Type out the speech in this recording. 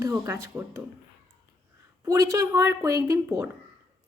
কাজ করত। পরিচয় হওয়ার কয়েকদিন পর।